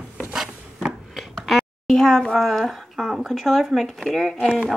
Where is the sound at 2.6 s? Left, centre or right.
Centre.